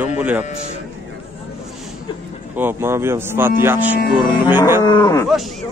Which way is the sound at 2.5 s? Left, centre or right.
Centre.